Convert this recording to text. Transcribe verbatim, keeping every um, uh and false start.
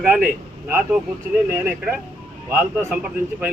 కానీ నాతో కూర్చుని నేను ఇక్కడ వాళ్ళతో సంప్రదించి.